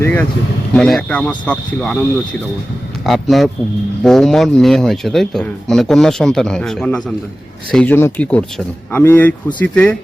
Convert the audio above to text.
ঠিক আছে, মানে একটা আমার শখ ছিল, আনন্দ ছিল আমার। আপনার বৌমার মেয়ে হয়েছে, তাই তো? হ্যাঁ। মানে কন্যা সন্তান হয়েছে। হ্যাঁ, কন্যা সন্তান। সেই জন্য কি করছেন? আমি এই খুশিতে।